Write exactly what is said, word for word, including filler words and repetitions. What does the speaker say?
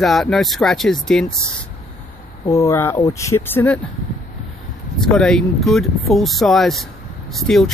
Uh, no scratches, dents, or, uh, or chips in it. It's got a good full-size steel